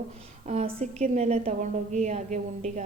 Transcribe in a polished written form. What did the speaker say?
ಸಿಕ್ಕಿದ ಮೇಲೆ ತೊಗೊಂಡೋಗಿ ಹಾಗೆ ಉಂಡಿಗೆ.